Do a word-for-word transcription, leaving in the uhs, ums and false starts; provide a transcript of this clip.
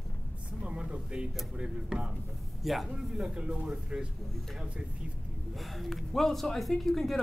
Some amount of data for every round. Yeah. What would be like a lower threshold? If I have, say, fifty, would that be... Well, so I think you can get